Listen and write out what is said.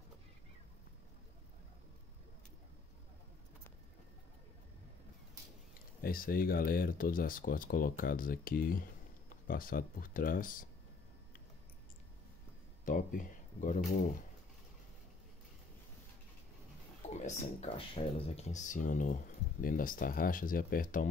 É isso aí, galera, todas as cordas colocadas aqui, passado por trás. Top. Agora eu vou começar a encaixar elas aqui em cima, dentro das tarraxas e apertar o